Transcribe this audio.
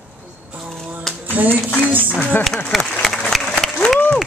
I wanna make you smile.